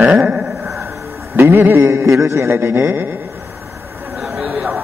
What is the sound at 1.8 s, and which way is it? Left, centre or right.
Speech, right.